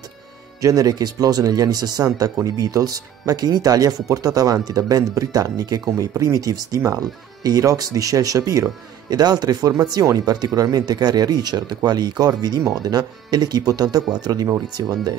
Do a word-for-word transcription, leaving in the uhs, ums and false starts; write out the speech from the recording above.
Genere che esplose negli anni sessanta con i Beatles, ma che in Italia fu portato avanti da band britanniche come i Primitives di Mal e i Rocks di Shel Shapiro, e da altre formazioni particolarmente care a Richard, quali i Corvi di Modena e l'Equipe ottantaquattro di Maurizio Vandelli.